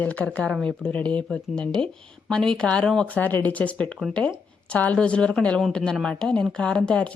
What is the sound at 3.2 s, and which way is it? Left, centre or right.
A woman's voice, centre.